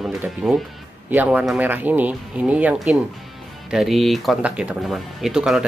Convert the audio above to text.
Tidak bingung. Yang warna merah ini yang in dari kontak ya teman-teman. Itu kalau